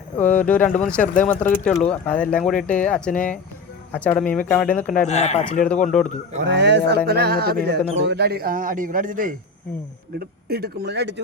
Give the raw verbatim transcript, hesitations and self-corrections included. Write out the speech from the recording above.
ഒരു രണ്ട് മൂന്ന് ചെറുത് മാത്രമേ കിട്ടിയുള്ളൂ. അപ്പോൾ അതെല്ലാം കൂടിയിട്ട് അച്ഛന് അച്ഛൻ അവിടെ മീൻ വിൽക്കാൻ വേണ്ടി നിൽക്കണ്ടായിരുന്നു. അപ്പോൾ അച്ഛന്റെ അടുത്ത് കൊണ്ടു കൊടുത്തു. അവിടെ ഇങ്ങനെ നിന്നിട്ട് മീൻ വിൽക്കുന്നുണ്ട്. അടി അടി കൂടെ അടിച്ചിട്ടേ എടുക്കുമ്പോഴേ അടിച്ചു.